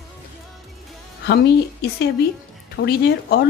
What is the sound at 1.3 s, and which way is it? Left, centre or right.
Speech, left.